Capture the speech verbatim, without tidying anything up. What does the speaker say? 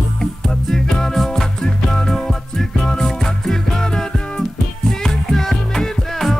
What you gonna, what you gonna, what you gonna, what you gonna do? Please tell me now.